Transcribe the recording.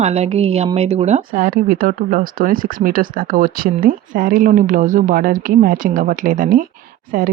అలాగే ఈ అమ్మాయిది కూడా శారీ వితౌట్ బ్లౌజ్ తోని 6 మీటర్స్ దాకా వచ్చింది. శారీలోని బ్లౌజు బార్డర్ కి మ్యాచింగ్ అవ్వట్లేదని శారీ.